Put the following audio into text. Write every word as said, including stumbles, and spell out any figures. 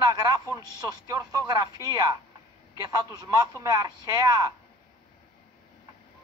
Να γράφουν σωστή ορθογραφία και θα τους μάθουμε αρχαία.